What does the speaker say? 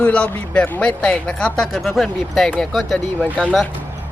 คือเราบีบแบบไม่แตกนะครับ ถ้าเกิดเพื่อนๆบีบแตกเนี่ยก็จะดีเหมือนกันนะ